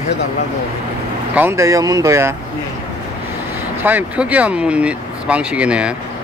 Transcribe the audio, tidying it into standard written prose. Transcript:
해달라고. 가운데 이 문도에. 예. 사장님 특이한 문 방식이네.